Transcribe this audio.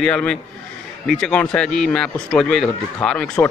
रियाल में। नीचे कौन सा है जी, मैं आपको स्टोरेज वाइज दिखा रहा हूँ। एक सौ।